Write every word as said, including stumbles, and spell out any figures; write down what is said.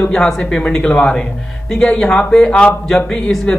लोग यहाँ से पेमेंट निकलवा रहे हैं, ठीक है। यहाँ पे आप जब भी इस।